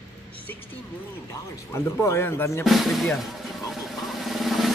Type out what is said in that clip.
$60 million Ando po, ayan, dami niya pong trivia.